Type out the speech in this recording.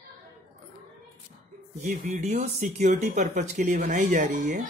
ये video security purpose के लिए बनाई जा रही है।